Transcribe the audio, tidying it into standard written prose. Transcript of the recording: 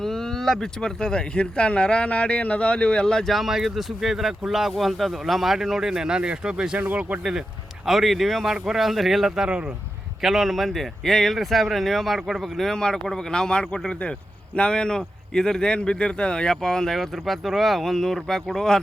ಎಲ್ಲ ಬಿಚ್ಚಿ ಬರ್ತದೆ. ಇಂಥ ನರ ನಾಡಿ ನದಾಲಿ ಇವು ಎಲ್ಲ ಜಾಮ್ ಆಗಿದ್ದು ಸುದ್ದಿ ಇದ್ರಾಗ ಖುಲ್ಲ ಆಗುವಂಥದ್ದು. ನಾ ಮಾಡಿ ನೋಡೀನಿ, ನಾನು ಎಷ್ಟೋ ಪೇಷಂಟ್ಗಳು ಕೊಟ್ಟಿನಿ. ಅವ್ರಿಗೆ ನೀವೇ ಮಾಡ್ಕೊರ ಅಂದ್ರೆ ಇಲ್ಲತ್ತಾರ ಅವರು. ಕೆಲವೊಂದು ಮಂದಿ, ಏ ಇಲ್ರಿ ಸಾಹೇಬ್ರೆ, ನೀವೇ ಮಾಡ್ಕೊಡ್ಬೇಕು, ನೀವೇ ಮಾಡ್ಕೊಡ್ಬೇಕು. ನಾವು ಮಾಡಿಕೊಟ್ಟಿರ್ತೇವೆ. ನಾವೇನು ಇದ್ರದ್ದು ಏನು ಬಿದ್ದಿರ್ತದೆ, ಯಪ್ಪ ಒಂದು 50 ರೂಪಾಯಿ ತರೋ, ಒಂದು 100 ರೂಪಾಯಿ ಕೊಡು.